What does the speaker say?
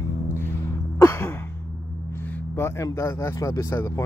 But that's not beside the point.